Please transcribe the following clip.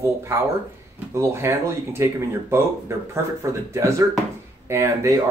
Volt power. The little handle, you can take them in your boat. They're perfect for the desert, and they are.